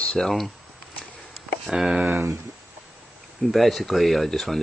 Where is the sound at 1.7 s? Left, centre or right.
Centre.